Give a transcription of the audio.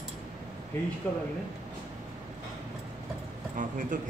120가닥이네? 아, 그럼 또.